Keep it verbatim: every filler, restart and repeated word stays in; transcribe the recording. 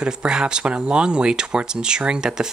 Could have perhaps went a long way towards ensuring that the